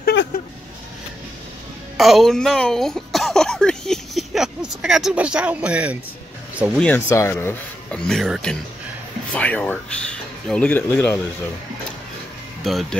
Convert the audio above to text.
Oh no. Oreos. I got too much time on my hands. So we inside of American Fireworks. Yo, look at it. Look at all this though. The